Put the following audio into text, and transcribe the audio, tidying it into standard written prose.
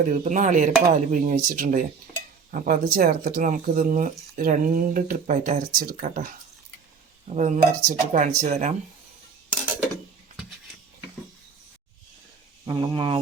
ഇപ്പം നാളികേര പാല് പിഴിഞ്ഞ് വെച്ചിട്ടുണ്ട് ഞാൻ. അപ്പോൾ അത് ചേർത്തിട്ട് നമുക്കിതൊന്ന് 2 ട്രിപ്പായിട്ട് അരച്ചെടുക്കാം കേട്ടോ. അപ്പോൾ അതൊന്ന് അരച്ചിട്ട് കാണിച്ചു തരാം. നമ്മൾ മാവ്.